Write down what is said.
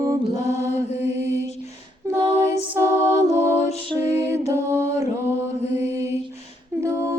Благий, найсолодший, дорогий.